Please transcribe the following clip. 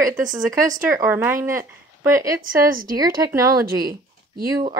If this is a coaster or a magnet, but it says, "Dear Technology, you